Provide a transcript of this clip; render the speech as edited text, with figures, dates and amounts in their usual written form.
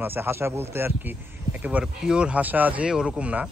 আছে। হাসা বলতে আর কি একেবারে পিওর হাসা যে ওরকম না।